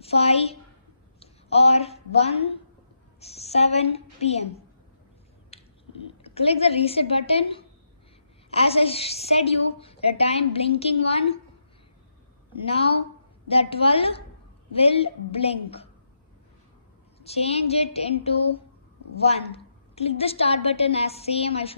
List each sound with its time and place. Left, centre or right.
0.0 s a woman's voice: centre
6.3 s a woman's voice: centre
12.6 s a woman's voice: centre
17.2 s a woman's voice: centre